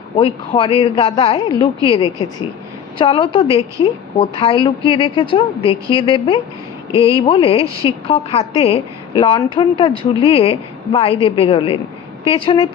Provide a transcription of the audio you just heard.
ওই খড়ের গাদায় লুকিয়ে রেখেছি। চলো তো দেখি কোথায় লুকিয়ে রেখেছ, দেখিয়ে দেবে। এই বলে শিক্ষক হাতে লণ্ঠনটা ঝুলিয়ে বাইরে বেরোলেন। পেছনে।